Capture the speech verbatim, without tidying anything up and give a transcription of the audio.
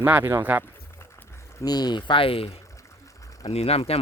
มาพี่น้องครับ มีไฟ อันนี้น้ำแก้ม